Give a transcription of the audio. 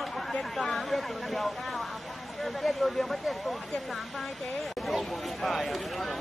73 7ตัวเดียว 7ตัวเดียวมา70 73ไปเจ๊